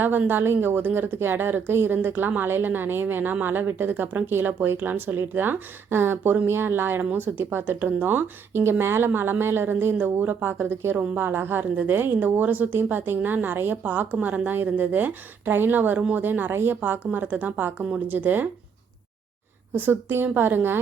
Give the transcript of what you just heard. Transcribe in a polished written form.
வந்தாலும் இங்கே ஒதுங்கிறதுக்கு இடம் இருக்குது, இருந்துக்கலாம். மழையில் நனைய வேணாம், மழை விட்டதுக்கப்புறம் கீழே போய்க்கலாம்னு சொல்லிட்டு தான் பொறுமையாக எல்லா இடமும் சுற்றி பார்த்துட்டு இருந்தோம். இங்கே மேலே மலை மேலேருந்து இந்த ஊரை பார்க்குறதுக்கே ரொம்ப அழகாக இருந்தது. இந்த ஊரை சுற்றியும் பார்த்தீங்கன்னா நிறைய பாக்கு மரம் தான் இருந்தது. ட்ரெயினில் வரும்போதே நிறைய பாக்கு மரத்தை தான் பார்க்க முடிஞ்சுது. சுற்றியும் பாருங்கள்.